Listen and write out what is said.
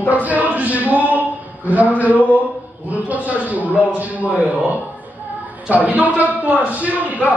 딱 세워주시고 그 상태로 무릎 터치하시고 올라오시는 거예요. 자, 이 동작 또한 쉬우니까.